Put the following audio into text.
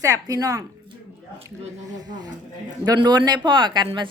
แซ่บพี่น้อง โดนๆได้พ้อกันว่า